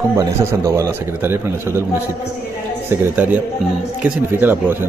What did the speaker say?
Con Vanessa Sandoval, la secretaria de Planeación del municipio. Secretaria, ¿qué significa la aprobación